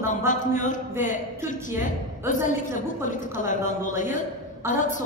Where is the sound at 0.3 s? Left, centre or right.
Left.